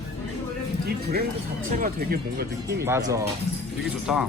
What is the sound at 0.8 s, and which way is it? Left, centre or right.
Speech, right.